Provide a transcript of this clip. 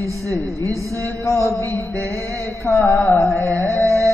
जिस जिसको भी देखा है।